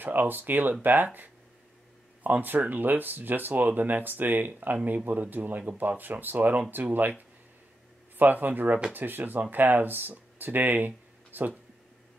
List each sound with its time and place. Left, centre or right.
0.0 s speech: right